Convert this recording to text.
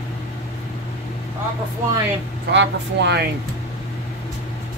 Copper flying, copper flying.